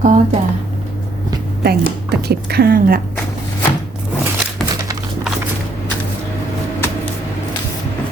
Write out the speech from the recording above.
ก็จะ แต่งตะเข็บข้างละ